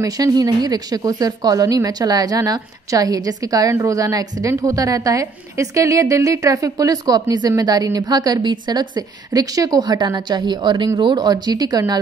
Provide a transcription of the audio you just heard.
Permission ही नहीं, रिक्शे को सिर्फ कॉलोनी में चलाया जाना चाहिए, जिसके कारण रोजाना एक्सीडेंट होता रहता है। इसके लिए दिल्ली ट्रैफिक पुलिस को अपनी जिम्मेदारी निभाकर बीच सड़क से रिक्शे को हटाना चाहिए और रिंग रोड और जीटी करनाल।